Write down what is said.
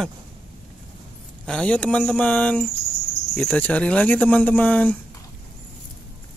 Ayo teman-teman, kita cari lagi teman-teman.